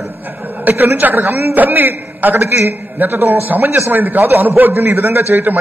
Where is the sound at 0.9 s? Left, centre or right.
Right.